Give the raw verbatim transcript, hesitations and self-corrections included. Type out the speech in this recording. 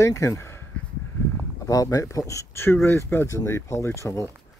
Thinking about putting two raised beds in the polytunnel.